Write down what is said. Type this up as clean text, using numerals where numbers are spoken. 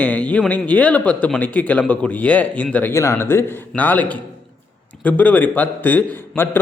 Evening 7:10 மணிக்கு கிளம்பக்கூடிய இந்த ரயிலானது நாளைக்கு பிப்ரவரி 10 மற்றும்.